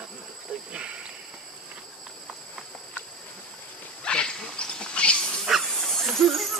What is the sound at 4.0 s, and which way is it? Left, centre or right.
Wild animals, centre.